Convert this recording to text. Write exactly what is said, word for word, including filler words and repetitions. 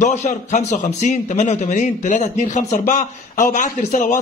حداشر خمسة وخمسين تمانية وتمانين تلاتة اتنين خمسة أربعة، أو ابعت لي رسالة.